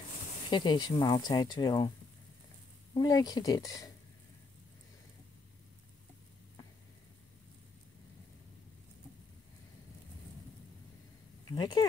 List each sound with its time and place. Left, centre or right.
0.5 s speech: centre
2.9 s speech: centre
11.5 s speech: centre